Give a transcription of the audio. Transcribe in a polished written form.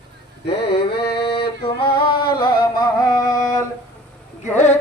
देवे तुम्हाला महाल घे.